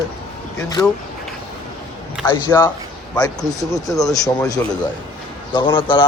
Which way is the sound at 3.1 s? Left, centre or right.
Centre.